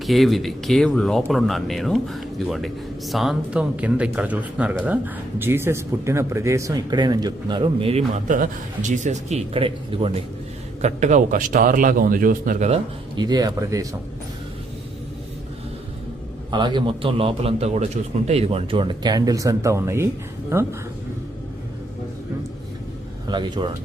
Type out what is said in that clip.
Cave ఇది. Cave లోపల ఉన్నాను నేను. ఇదిగోండి శాంతం కింద ఇక్కడ చూస్తున్నారు కదా, జీసస్ పుట్టిన ప్రదేశం ఇక్కడేనని చెప్తున్నారు. మేరీ మాత జీసస్కి ఇక్కడే. ఇదిగోండి కరెక్ట్గా ఒక స్టార్ లాగా ఉంది, చూస్తున్నారు కదా, ఇదే ఆ ప్రదేశం. అలాగే మొత్తం లోపలంతా కూడా చూసుకుంటే ఇదిగోండి చూడండి, క్యాండిల్స్ అంతా ఉన్నాయి. అలాగే చూడండి.